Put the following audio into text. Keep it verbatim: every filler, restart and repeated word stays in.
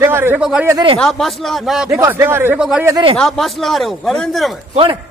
देखो, देखो गाड़ी दे रहे ना, आप मास्क लगा ना, देखो देखो देखो गाड़ी दे रहे ना, आप मास्क लगा रहे हो, गाड़ी दे रहे। कौन?